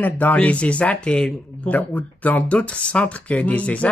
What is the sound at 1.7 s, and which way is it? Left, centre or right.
Speech, left.